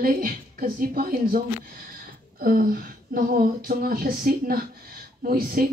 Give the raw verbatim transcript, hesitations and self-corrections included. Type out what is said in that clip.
Le kazipa in zong no ho chunga hlasi na mui se.